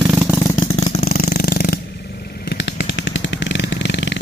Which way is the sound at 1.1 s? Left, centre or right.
Left.